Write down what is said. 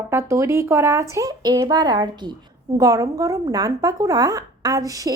তৈরি করা আছে। এবার আর কি, গরম গরম নান পাকোড়া আর সেই।